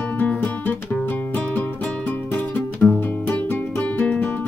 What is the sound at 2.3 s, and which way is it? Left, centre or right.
Music, left.